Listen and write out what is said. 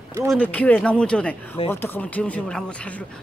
오늘 기회 너무 좋네. 어떻게 하면 점심을 한번 사줄.